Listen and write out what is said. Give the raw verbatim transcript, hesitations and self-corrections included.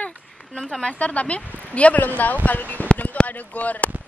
enam semester, tapi dia belum tahu kalau di Wisdom tuh ada gor.